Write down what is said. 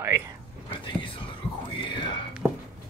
I think he's a little queer.